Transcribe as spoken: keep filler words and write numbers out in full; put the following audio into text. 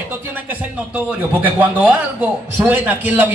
Esto tiene que ser notorio, porque cuando algo suena aquí en la